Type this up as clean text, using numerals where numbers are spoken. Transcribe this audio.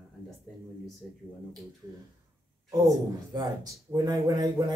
Understand when you said you want to go to Oh, that when I.